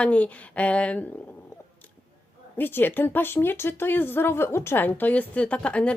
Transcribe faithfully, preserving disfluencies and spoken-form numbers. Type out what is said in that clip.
Wiecie, ten paź mieczy to jest wzorowy uczeń, to jest taka energia.